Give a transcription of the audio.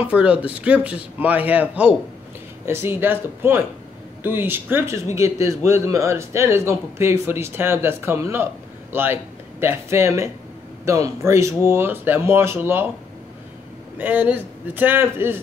Comfort of the scriptures might have hope. And see, that's the point. Through these scriptures, we get this wisdom and understanding. It's going to prepare you for these times that's coming up. Like that famine, them race wars, that martial law. Man, the times is